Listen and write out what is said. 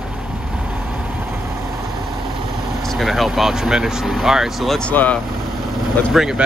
It's gonna help out tremendously. All right, so let's bring it back.